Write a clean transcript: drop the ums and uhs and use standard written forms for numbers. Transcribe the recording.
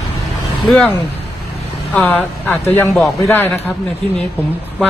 เรื่อง อาจจะยังบอกไม่ได้นะครับในที่นี้ผมว่า